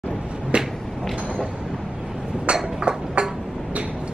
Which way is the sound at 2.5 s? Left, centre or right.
Right.